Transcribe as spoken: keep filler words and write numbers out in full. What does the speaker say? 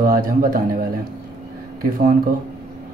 तो आज हम बताने वाले हैं कि फ़ोन को।